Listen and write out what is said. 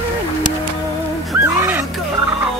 And on we'll go.